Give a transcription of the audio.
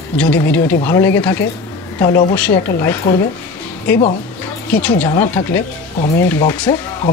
যদি ভিডিওটি ভালো লেগে থাকে তাহলে অবশ্যই একটা লাইক করবে এবং কিছু জানার থাকলে কমেন্ট বক্সে।